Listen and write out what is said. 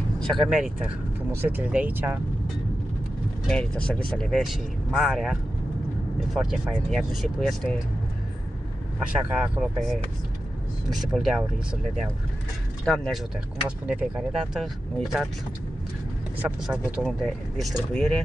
Așa că merită, frumusețele de aici merită să vii să le vezi și marea e foarte faină, iar nisipul este așa ca acolo pe nisipul de aur, insulele de aur. Doamne ajută, cum vă spun de fiecare dată, nu uitați să apăsați butonul de distribuire.